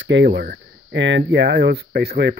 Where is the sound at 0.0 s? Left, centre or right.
Right.